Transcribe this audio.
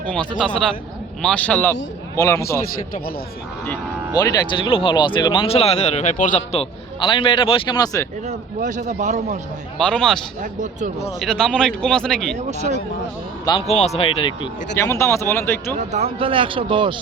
কম আছে, তাছাড়া মাশাআল্লাহ বলার মতো আছে। শেপটা ভালো আছে। জি, বডি স্ট্রাকচারগুলো ভালো আছে, এগুলো মাংস লাগাতে পারবে ভাই পর্যাপ্ত। আলামিন ভাই, এটা বয়স কেমন আছে? এটা বয়স আছে 12 মাস ভাই। 12 মাস। এক বছর বয়স। এটা দাম মনে হয় একটু কম আছে নাকি? অবশ্যই কম আছে। দাম কম আছে ভাই এটার একটু। কেমন দাম আছে বলেন তো একটু? এটা দাম তাহলে 110।